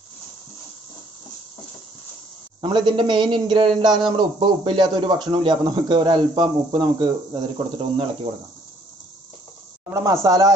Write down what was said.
നമ്മളിതിന്റെ main ഇൻഗ്രീഡിയൻ്റാണ് നമ്മുടെ ഉപ്പ്. ഉപ്പില്ലാത്ത ഒരു ഭക്ഷണമില്ല. അപ്പോൾ നമുക്ക് ഒരല്പം ഉപ്പ് നമുക്ക് വിതറി കൊടുത്തിട്ട് ഒന്ന് ഇളക്കി കൊടുക്കാം. നമ്മുടെ മസാല